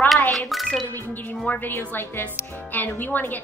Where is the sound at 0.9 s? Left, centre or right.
Left.